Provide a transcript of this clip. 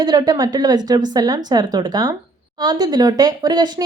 ഇതിലോട്ട് മറ്റുള്ള വെജിറ്റബിൾസ് എല്ലാം ചേർത്ത് കൊടുക്കാം. ആദ്യം ഇതിലോട്ട് ഒരു കഷ്ണം